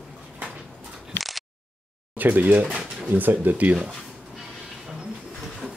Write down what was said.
Check the ear inside dirty or not.